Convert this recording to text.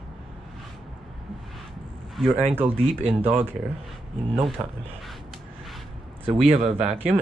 You're ankle deep in dog hair in no time. So we have a vacuum.